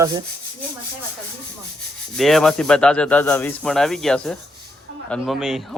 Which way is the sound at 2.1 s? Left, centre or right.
Centre.